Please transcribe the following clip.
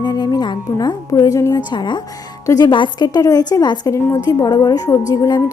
আমি রাখবো না প্রয়োজনীয় ছাড়া। তো যে বাস্কেটটা রয়েছে বাস্কেটের মধ্যে বড় বড় সবজিগুলো আমি